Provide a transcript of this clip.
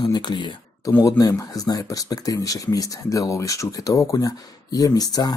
Не клює. Тому одним з найперспективніших місць для ловлі щуки та окуня є місця,